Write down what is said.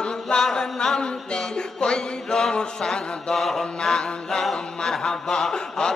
আল্লাহর নামটি কইর সাধনা, মারহাবা।